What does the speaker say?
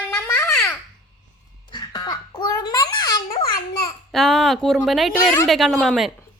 ആ, കുറുമ്പനായിട്ട് വരുന്നുണ്ട് കണ്ണമാമൻ.